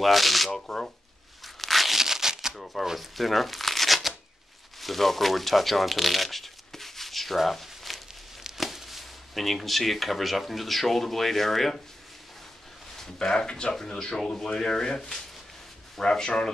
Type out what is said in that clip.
Overlapping Velcro. So if I were thinner, the Velcro would touch onto the next strap. And you can see it covers up into the shoulder blade area. The back, it's up into the shoulder blade area. Wraps around to